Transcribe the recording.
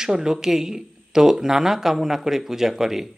লোকেই তো নানা কামনা করে পূজা করে।